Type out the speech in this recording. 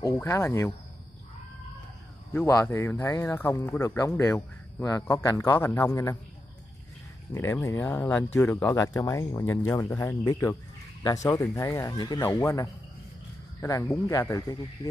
U khá là nhiều. Vú bò thì mình thấy nó không có được đóng đều, nhưng mà có cành có cành không nha anh em. Điểm thì nó lên chưa được rõ rệt cho mấy, mà nhìn vô mình có thể mình biết được. Đa số thì mình thấy những cái nụ á nè, nó đang búng ra từ cái.